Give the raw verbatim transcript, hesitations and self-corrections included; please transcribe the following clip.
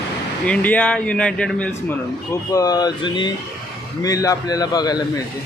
India United mills म्हणून खूप अ, जुनी मिल आपल्याला बघायला मिळते.